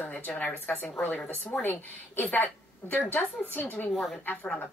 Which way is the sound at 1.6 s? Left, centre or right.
Left.